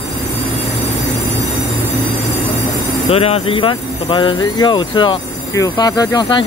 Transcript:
10点21分，这边是125次哦，就发车将三。